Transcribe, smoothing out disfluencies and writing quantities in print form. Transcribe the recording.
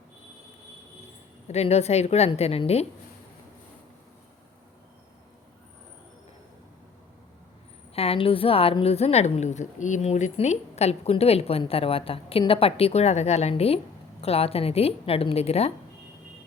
రెండో సైడ్ కూడా అంతేనండి. Hand loose, arm loose, నడుము లూజు ఈ మూడింటిని కలుపుకుంటూ వెళ్ళిపోయిన తర్వాత కింద పట్టీ కూడా అరగాలండి క్లాత్ అనేది నడుము దగ్గర.